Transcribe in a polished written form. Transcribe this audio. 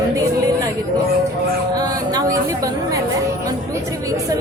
ನೆಮ್ಮದಿ ಇರಲಿಲ್ಲ ಆಗಿತ್ತು. ನಾವು ಇಲ್ಲಿ ಬಂದ ಮೇಲೆ ಒಂದು 2-3 ವೀಕ್ಸಲ್ಲಿ.